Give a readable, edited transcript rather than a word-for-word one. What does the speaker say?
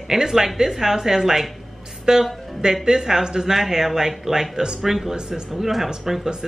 And it's like this house has like stuff that this house does not have, like the sprinkler system. We don't have a sprinkler system.